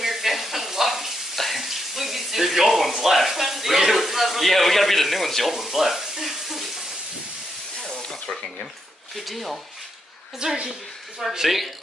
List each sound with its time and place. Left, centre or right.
0.0 s sizzle: centre
1.3 s a sound: centre
3.0 s speech: centre
5.5 s frying: centre
8.1 s snake: centre
9.1 s speech: centre
10.4 s a woman's voice: right
11.4 s speech: centre